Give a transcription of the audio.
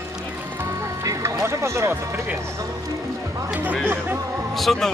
Можно поздороваться? Привет. Що там?